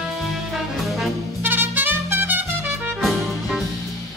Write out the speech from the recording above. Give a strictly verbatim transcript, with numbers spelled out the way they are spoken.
(no speech)